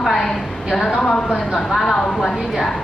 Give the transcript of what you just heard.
ไป เดี๋ยวเราต้องมาประเมินก่อนว่าเราควรที่จะ